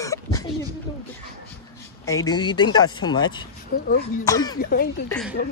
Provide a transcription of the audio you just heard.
Hey, do you think that's too much? Oh, he's right behind us.